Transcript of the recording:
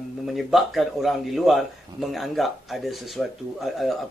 Menyebabkan orang di luar menganggap ada sesuatu.